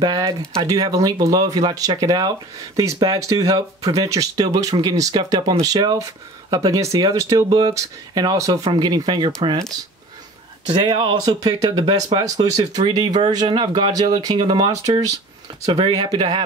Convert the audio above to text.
Bag. I do have a link below if you'd like to check it out. These bags do help prevent your steelbooks from getting scuffed up on the shelf, up against the other steelbooks, and also from getting fingerprints. Today I also picked up the Best Buy exclusive 3D version of Godzilla King of the Monsters. So very happy to have